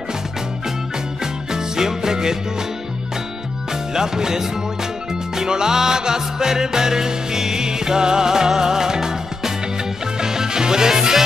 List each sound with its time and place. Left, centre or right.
1.2 s music: centre
3.9 s music: centre